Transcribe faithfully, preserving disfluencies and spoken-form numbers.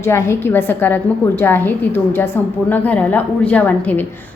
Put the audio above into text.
आहे किंवा सकारात्मक ऊर्जा आहे ती तुमच्या संपूर्ण घराला ऊर्जावान ठेवेल.